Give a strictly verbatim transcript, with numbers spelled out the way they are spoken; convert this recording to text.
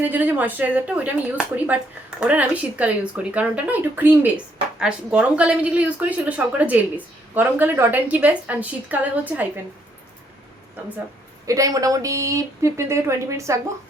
জন্য যে ময়শ্চারাইজারটা, ওইটা আমি ইউজ করি, বাট ওটা না আমি শীতকালে ইউজ করি, কারণ ওটা না একটু ক্রিম বেস। আর গরমকালে আমি যেগুলো ইউজ করি সেগুলো সবকটা জেল বেস। গরমকালে ডট অ্যান্ড কি বেস্ট, আর শীতকালে হচ্ছে hyphen. Thums up. এটাই মোটামুটি ফিফটিন থেকে টোয়েন্টি মিনিটস রাখবো।